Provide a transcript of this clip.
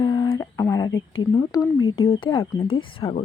আমার আরেকটি নতুন ভিডিওতে আপনাদের স্বাগত।